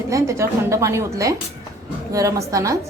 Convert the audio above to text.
घेतलं, त्याच्यावर थंड पाणी ओतलंय गरम असतानाच.